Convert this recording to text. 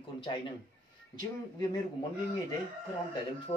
គុណចែកហ្នឹង។ អញ្ចឹងវាមានរូបមន្តងាយងាយទេ គ្រាន់តែយើងធ្វើ។